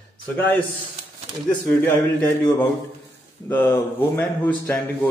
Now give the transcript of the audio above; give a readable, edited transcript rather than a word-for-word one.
So guys, in this video I will tell you about the woman who is standing.